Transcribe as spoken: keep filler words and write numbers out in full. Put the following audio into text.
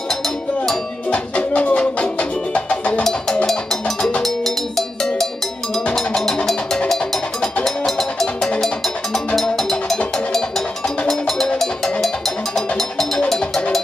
Qualité de manger nos. C'est pas lié, si je continent.